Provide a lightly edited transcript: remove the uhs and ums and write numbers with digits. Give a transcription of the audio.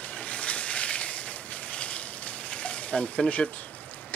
And finish it.